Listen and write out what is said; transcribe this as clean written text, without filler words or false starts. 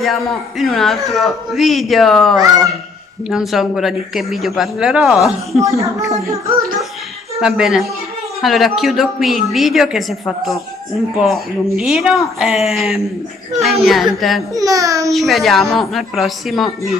Vediamo in un altro video. Non so ancora di che video parlerò. Va bene, allora chiudo qui il video che si è fatto un po' lunghino e niente, ci vediamo nel prossimo video.